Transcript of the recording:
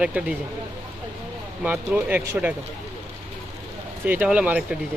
একটা ডিজাইন, মাত্র 100 টাকা। এটা হলো আরেকটা ডিজাইন।